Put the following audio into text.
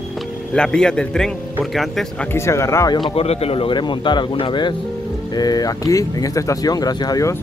Las vías del tren, porque antes aquí se agarraba. Yo me acuerdo que lo logré montar alguna vez aquí en esta estación, gracias a Dios.